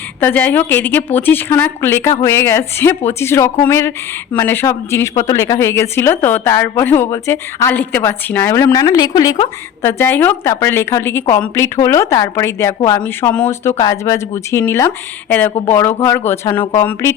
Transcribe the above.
তা যাই হোক, এদিকে 25খানা লেখা হয়ে গেছে, 25 রকমের মানে সব জিনিসপত্র লেখা হয়ে গেছিলো। তো তারপরে ও বলছে আর লিখতে পারছি না। আমি বললাম না না লেখো লেখো। তা যাই হোক, তারপরে লেখালেখি কমপ্লিট হলো। তারপরেই দেখো আমি সমস্ত কাজবাজ গুছিয়ে নিলাম। এ দেখো বড় ঘর গোছানো কমপ্লিট।